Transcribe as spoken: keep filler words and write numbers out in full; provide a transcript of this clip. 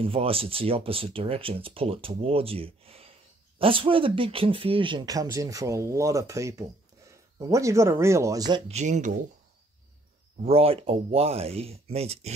In vise, it's the opposite direction. It's pull it towards you. That's where the big confusion comes in for a lot of people. And what you've got to realize, that jingle right away means